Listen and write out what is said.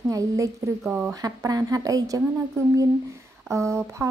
ថ្ងៃលិចឬក៏ហាត់ប្រាណហាត់អីអញ្ចឹងណាគឺមានផល។